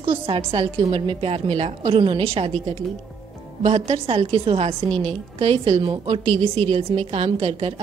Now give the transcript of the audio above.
को 60 साल की उम्र में प्यार मिला और उन्होंने शादी कर ली। 72 साल की सुहासिनी ने कई फिल्मों और टीवी सीरियल्स में काम कर कर।